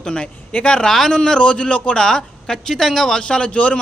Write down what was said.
ఇక రానున్న రోజుల్లో కూడా ఖచ్చితంగా వర్షాల జోరు.